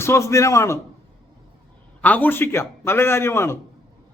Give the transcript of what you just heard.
Christmas ദിനമാണ്, ആഘോഷിക്കാം, നല്ല കാര്യമാണ്.